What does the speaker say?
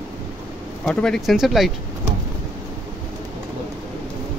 Automatic sensor light. हाँ।